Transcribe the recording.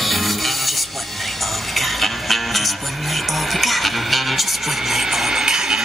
Just one night, all we got. Just one night, all we got. Just one night, all we got.